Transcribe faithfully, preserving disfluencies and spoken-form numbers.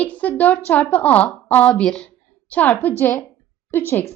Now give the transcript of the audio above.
Eksi dört çarpı A, A bir çarpı C üç eksi.